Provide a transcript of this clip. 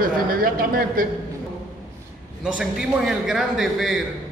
Inmediatamente nos sentimos en el gran deber.